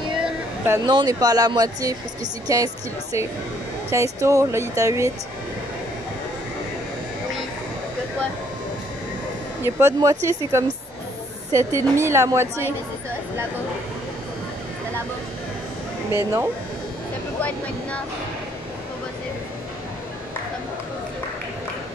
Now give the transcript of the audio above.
Ben non, on n'est pas à la moitié, parce que c'est 15 tours, là, il est à 8. Oui, que quoi? Il n'y a pas de moitié, c'est comme 7,5 la moitié. Ouais, mais c'est ça, c'est là-bas. C'est là-bas. Mais non. Ça peut pas être maintenant. C'est pas possible. Ça me trop.